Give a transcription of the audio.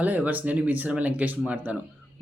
Hello ఎవర్స్, నేను మీ శర్మ లంకేష్ మాట్లాడుతాను.